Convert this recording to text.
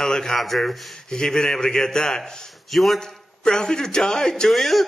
Helicopter. You keep being able to get that. You want Ralphie to die, do you?